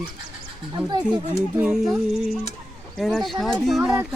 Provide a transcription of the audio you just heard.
বুদ্ধিজীবী, এরা স্বাধীনতা।